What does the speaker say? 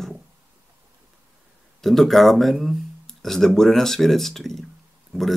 Tento kámen zde bude na svědectví. Bude